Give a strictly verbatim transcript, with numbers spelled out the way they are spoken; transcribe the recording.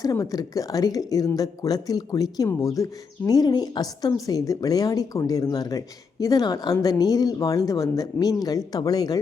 ஆசிரமத்திற்கு அருகில் இருந்த குளத்தில் குளிக்கும் போது நீரினை அசுத்தம் செய்து விளையாடிக் கொண்டிருந்தார்கள். இதனால் அந்த நீரில் வாழ்ந்து வந்த மீன்கள், தவளைகள்.